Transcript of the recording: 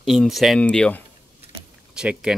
Incendio. Chequen.